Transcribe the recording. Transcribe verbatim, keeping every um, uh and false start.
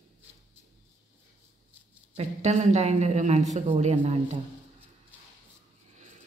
പെട്ടെന്നുണ്ടായതിന്റെ ഒരു മനസ്സ് കൂടി എന്നാണ് കേട്ടോ.